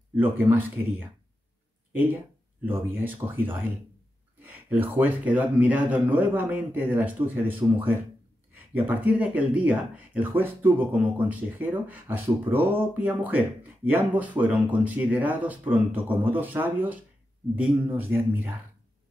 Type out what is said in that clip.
Lo que más quería. Ella lo había escogido a él. El juez quedó admirado nuevamente de la astucia de su mujer. Y a partir de aquel día, el juez tuvo como consejero a su propia mujer, y ambos fueron considerados pronto como dos sabios dignos de admirar.